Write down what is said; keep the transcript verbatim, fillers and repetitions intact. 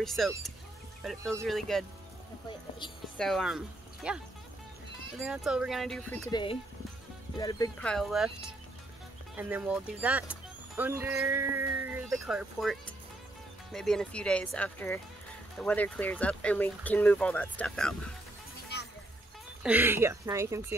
Soaked, but it feels really good. Completely. So, um, yeah. I think that's all we're gonna do for today. We got a big pile left, and then we'll do that under the carport maybe in a few days after the weather clears up and we can move all that stuff out. Yeah, now you can see.